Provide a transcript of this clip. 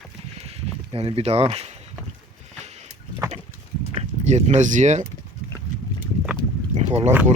Yani bir daha yetmez diye vallahi.